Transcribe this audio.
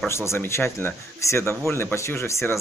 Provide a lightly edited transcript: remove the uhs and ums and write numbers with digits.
Прошло замечательно, все довольны, почти уже все.